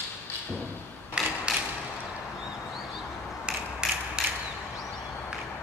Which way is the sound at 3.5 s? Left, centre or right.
Centre.